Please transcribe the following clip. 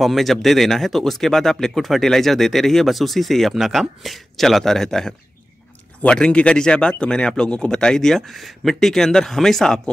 Form में जब दे देना है तो उसके बाद आप लिक्विड फर्टिलाइज़र देते रहिए, बस उसी से ही अपना काम चलाता रहता है। वाटरिंग की करी जाए बात तो मैंने आप लोगों को बता ही दिया, मिट्टी के अंदर हमेशा आपको